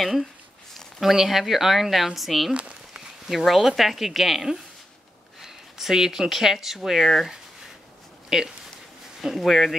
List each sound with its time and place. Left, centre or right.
0.0 s speech: centre
2.5 s a sound: right
3.3 s speech: centre